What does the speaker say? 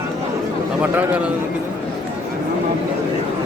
ആ പട്ടാളക്കാരൻ നിൽക്കുന്നത്.